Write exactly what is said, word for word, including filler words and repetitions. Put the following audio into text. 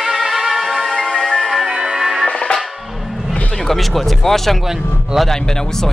Itt vagyunk a miskolci farsangon, a Ladánybene.